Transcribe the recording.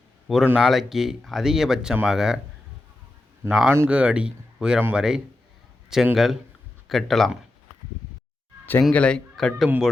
ஒரு நாளைக்கு அதிகபட்சமாக 4 அடி உயரம் வரை செங்கல் கட்டலாம். செங்கலை கட்டும்.